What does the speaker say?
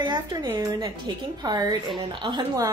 Afternoon taking part in an online